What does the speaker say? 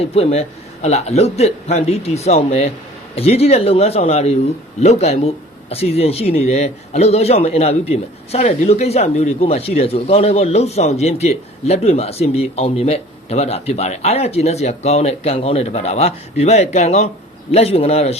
ဖွင့်မယ်ဟလာအလုပ်သစ်ဖန်တီးတည်ဆောက်မယ်အရေးကြီးတဲ့လုပ်ငန်းဆောင်တာတွေကိုလုပ်ကိုင်ဖို့အစီအစဉ်ရှိနေတယ်အလုပ်တော့လျှောက်မယ်အင်တာဗျူးပြင်မယ်စတဲ့ဒီလိုကိစ္စမျိုးတွေကိုမှရှိတယ်ဆိုအကောင်အထည်ဖော်လုပ်ဆောင်ခြင်းဖြင့်လက်တွေ့မှာအဆင်ပြေအောင်မြင်မဲ့တပတ်တာဖြစ်ပါတယ်အားရကျေနပ်စရာကောင်းတဲ့ကံကောင်းတဲ့တပတ်တာပါ။ဒီတပတ်ရဲ့ကံကောင်းလက်ရွှင်ကနာတော့။